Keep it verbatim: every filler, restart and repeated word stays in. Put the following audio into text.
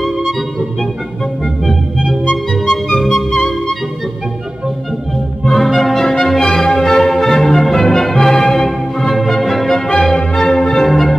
(no speech)